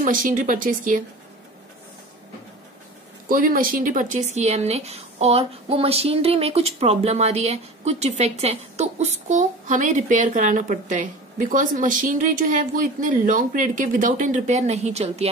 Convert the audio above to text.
Machinery purchase की है, कोई भी मशीनरी परचेज की है हमने और वो मशीनरी में कुछ प्रॉब्लम आ रही है, कुछ डिफेक्ट्स हैं, तो उसको हमें रिपेयर कराना पड़ता है, because machinery जो है वो इतने लॉन्ग पीरियड के without any repair नहीं चलती है।